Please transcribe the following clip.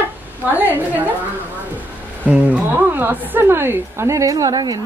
මල එන්න මෙන්න. ලස්සනයි. අනේ රේණු අරන් එන්න.